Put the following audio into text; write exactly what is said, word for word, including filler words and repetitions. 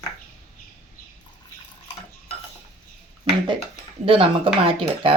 എന്നിട്ട് ഇത് നമുക്ക് മാറ്റി വെക്കാം.